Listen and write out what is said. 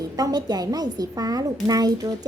ต้องเม็ดใหญ่ไม่สีฟ้าลูกไนโตรเจ